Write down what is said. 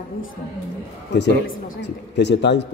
Justo, Que si, él es inocente. Que si está.